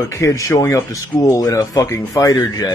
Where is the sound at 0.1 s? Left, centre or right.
Left.